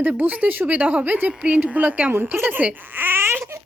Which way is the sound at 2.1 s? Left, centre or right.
Right.